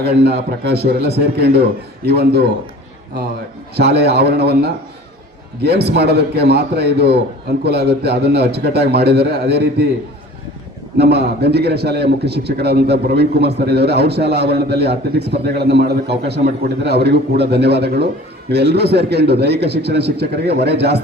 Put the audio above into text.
ನಾಗಣ್ಣ, ಪ್ರಕಾಶ್ ಅವರೆಲ್ಲ ಸೇರ್ಕೊಂಡು ಈ ಒಂದು ಶಾಲೆಯ ಆವರಣವನ್ನು ಗೇಮ್ಸ್ ಮಾಡೋದಕ್ಕೆ ಮಾತ್ರ ಇದು ಅನುಕೂಲ ಆಗುತ್ತೆ, ಅದನ್ನು ಅಚ್ಚುಕಟ್ಟಾಗಿ ಮಾಡಿದ್ದಾರೆ. ಅದೇ ರೀತಿ ನಮ್ಮ ಗಂಜಿಗೆರೆ ಶಾಲೆಯ ಮುಖ್ಯ ಶಿಕ್ಷಕರಾದಂಥ ಪ್ರವೀಣ್ ಕುಮಾರ್ ಸರ್ ಇದ್ದಾರೆ. ಅವ್ರ ಶಾಲಾ ಆವರಣದಲ್ಲಿ ಅಥ್ಲೆಟಿಕ್ಸ್ ಸ್ಪರ್ಧೆಗಳನ್ನು ಮಾಡೋದಕ್ಕೆ ಅವಕಾಶ ಮಾಡಿಕೊಟ್ಟಿದ್ದಾರೆ. ಅವರಿಗೂ ಕೂಡ ಧನ್ಯವಾದಗಳು. ನೀವೆಲ್ಲರೂ ಸೇರ್ಕೊಂಡು ದೈಹಿಕ ಶಿಕ್ಷಣ ಶಿಕ್ಷಕರಿಗೆ ಹೊರೆ ಜಾಸ್ತಿ.